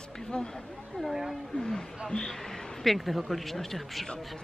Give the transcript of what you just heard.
Piwo. W pięknych okolicznościach przyrody.